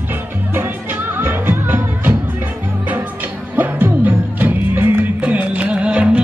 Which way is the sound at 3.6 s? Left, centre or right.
Right.